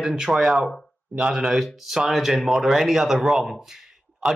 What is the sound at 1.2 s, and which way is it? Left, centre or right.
Speech, centre.